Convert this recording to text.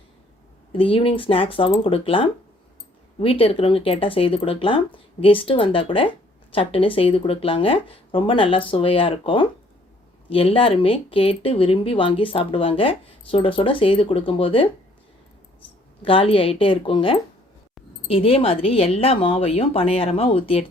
இது ஈவினிங் ஸ்நாக்ஸாகவும் கொடுக்கலாம். வீட்டில் இருக்கிறவங்க கேட்டால் செய்து கொடுக்கலாம். கெஸ்ட்டு வந்தால் கூட சட்டுன்னு செய்து கொடுக்கலாங்க. ரொம்ப நல்லா சுவையாக இருக்கும். எல்லாருமே கேட்டு விரும்பி வாங்கி சாப்பிடுவாங்க. சுட சுட செய்து கொடுக்கும்போது காலி ஆகிட்டே இருக்குங்க. இதே மாதிரி எல்லா மாவையும் பணியாரமாக ஊற்றி எடுத்து.